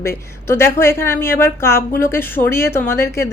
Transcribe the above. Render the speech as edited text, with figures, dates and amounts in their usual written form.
তো দেখো এখানে আমি এবার কাপগুলোকে সরিয়ে তোমাদেরকে।